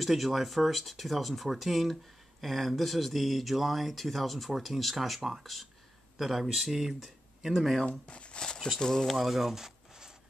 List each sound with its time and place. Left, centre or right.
0.0 s speech: centre
8.1 s speech: left
8.5 s speech: centre
8.8 s speech: centre
9.1 s speech: centre